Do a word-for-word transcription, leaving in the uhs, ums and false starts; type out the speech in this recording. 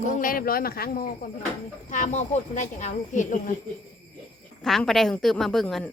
เครื่องแล้วเรียบร้อยมาค้างหม้อก่อนพี่น้องถ้าหม้อโพดคุณได้จังเอาลูกเขตลงนะ ค้างไปได้หึงตืบมาเบิ่งอัน